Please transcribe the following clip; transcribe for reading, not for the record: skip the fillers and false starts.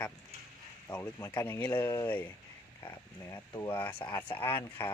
ครับ ดอกลึกเหมือนกันอย่างนี้เลยครับเนื้อตัวสะอาดสะอ้านครับ